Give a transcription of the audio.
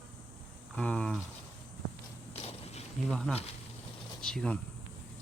이거 하나 지금.